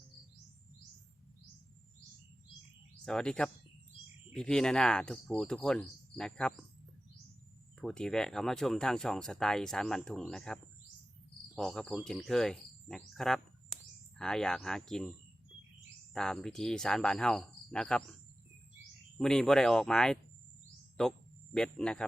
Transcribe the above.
สวัสดีครับ พี่ๆ น้าๆ ทุกผู้ทุกคนนะครับ ผู้ที่แวะเข้ามาชมทางช่องสไตล์อีสานบ้านทุ่งนะครับ พ้อกับผมเช่นเคยนะครับ หาอยากหากินตามวิถีอีสานบ้านเฮานะครับ มื้อนี้บ่ได้ออกหมายตกเบ็ดนะครับ